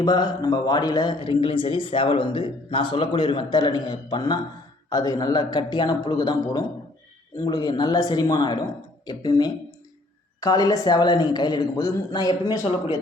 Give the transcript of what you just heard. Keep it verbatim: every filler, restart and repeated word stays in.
கண்டிப்பாக நம்ம வாடியில் ரிங்குலையும் சரி சேவல் வந்து நான் சொல்லக்கூடிய ஒரு மெத்தடில் நீங்கள் பண்ணால் அது நல்லா கட்டியான புழுகு தான் போடும். உங்களுக்கு நல்லா செரிமானம் ஆகிடும். எப்பயுமே காலையில் சேவலை நீங்கள் கையில் எடுக்கும்போது நான் எப்பயுமே சொல்லக்கூடிய.